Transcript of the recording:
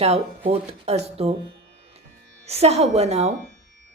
होत असतो. सहावं नाव.